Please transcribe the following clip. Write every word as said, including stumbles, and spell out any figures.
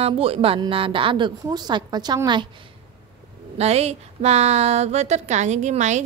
Bụi bẩn là đã được hút sạch vào trong này. Đấy, và với tất cả những cái máy.